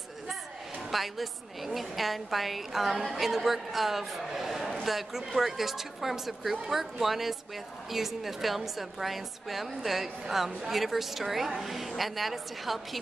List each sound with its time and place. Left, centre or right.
0.9 s a woman's voice: centre